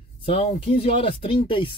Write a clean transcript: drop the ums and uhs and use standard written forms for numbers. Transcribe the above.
São 15 horas 36.